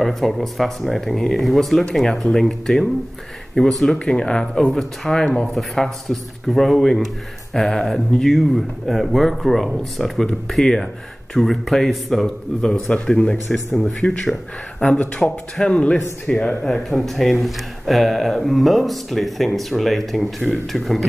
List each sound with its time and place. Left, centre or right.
0.0 s speech: centre
3.9 s speech: centre